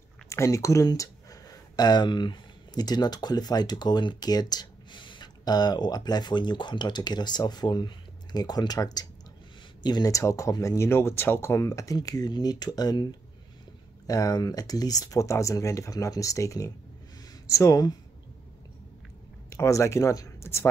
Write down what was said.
And he couldn't, he did not qualify to go and get or apply for a new contract or get a cell phone, a contract, even at Telkom. And you know, with Telkom, I think you need to earn at least 4,000 rand, if I'm not mistaken. So I was like, you know what, it's fine.